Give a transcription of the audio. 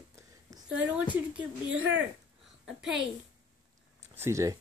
So I don't want you to get me hurt or pain. CJ.